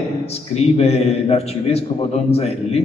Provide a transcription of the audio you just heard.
Scrive l'arcivescovo Donzelli,